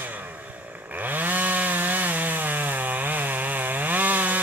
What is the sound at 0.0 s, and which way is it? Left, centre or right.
Chainsaw, right.